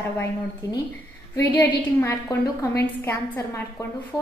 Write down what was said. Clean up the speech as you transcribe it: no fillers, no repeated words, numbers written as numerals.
ಧಾರಾವಾಹಿ ನೋಡ್ತೀನಿ. Video editing ಮಾಡಿಕೊಂಡು, ಕಮೆಂಟ್ಸ್ಗೆ ಆನ್ಸರ್ ಮಾಡಿಕೊಂಡು.